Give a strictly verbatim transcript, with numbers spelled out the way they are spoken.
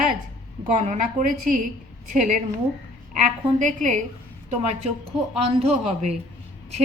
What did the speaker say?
গণনা করেছি, ছেলের মুখ এখন দেখলে তোমার চক্ষু অন্ধ হবে।